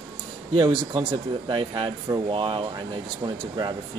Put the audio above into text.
Yeah, it was a concept that they've had for a while, and they just wanted to grab a few